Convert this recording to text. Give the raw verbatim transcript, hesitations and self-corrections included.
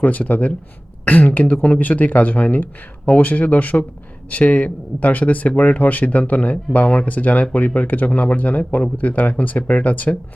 করেছে তাদের, কিন্তু কোনো কিছুতেই কাজ হয়নি। অবশেষে দর্শক, সে তার সাথে সেপারেট হওয়ার সিদ্ধান্ত নেয়, বাবা মার কাছে জানায়, পরিবারকে যখন আবার জানায়, পরবর্তীতে তারা এখন সেপারেট আছে।